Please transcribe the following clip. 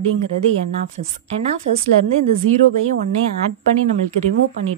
அப்படிங்கிறது என் of S. N of எஸ்லேருந்து இந்த ஜீரோவையும் ஒன்றையும் ஆட் பண்ணி நம்மளுக்கு ரிமூவ் பண்ணி.